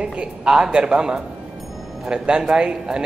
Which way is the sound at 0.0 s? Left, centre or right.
Right.